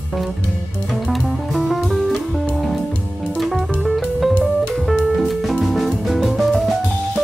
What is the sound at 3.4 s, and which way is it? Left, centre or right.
Music, centre.